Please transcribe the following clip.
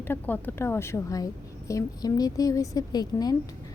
এটা কতটা অসহায়, এমনিতেই হয়েছে প্রেগনেন্ট।